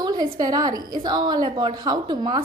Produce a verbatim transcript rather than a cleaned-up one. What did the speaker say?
His Ferrari is all about how to master.